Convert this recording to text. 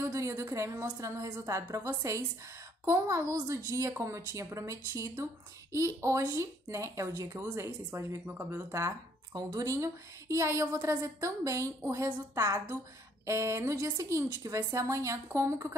O durinho do creme mostrando o resultado pra vocês com a luz do dia, como eu tinha prometido. E hoje, né, é o dia que eu usei, vocês podem ver que meu cabelo tá com o durinho. E aí eu vou trazer também o resultado no dia seguinte, que vai ser amanhã, como que o